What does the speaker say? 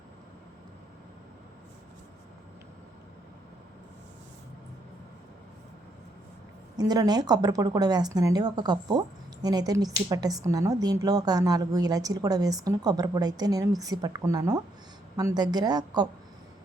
ఇందులోనే కొబ్బరి పొడి కూడా వేస్తున్నానండి. ఒక కప్పు నేనైతే మిక్సీ పట్టేసుకున్నాను. దీంట్లో ఒక 4 ఇలాచీలు కూడా వేసుకుని కొబ్బరి పొడి అయితే నేను మిక్సీ పట్టుకున్నాను. మన దగ్గర.